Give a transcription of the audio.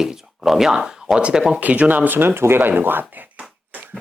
얘기죠. 그러면 어찌됐건 기준함수는 두 개가 있는 것 같아.